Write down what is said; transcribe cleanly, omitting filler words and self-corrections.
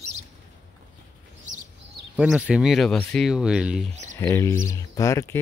Bueno, se mira vacío el parque.